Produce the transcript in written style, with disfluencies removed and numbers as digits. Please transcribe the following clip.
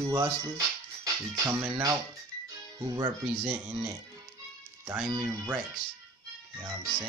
Hustlers, we coming out. Who representing it? Diamond Rex. You know what I'm saying?